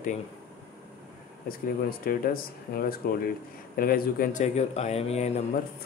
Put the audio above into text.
Let's click on status and guys scroll it. Then guys you can check your IMEI number.